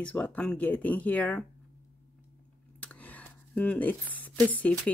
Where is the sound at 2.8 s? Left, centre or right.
Centre.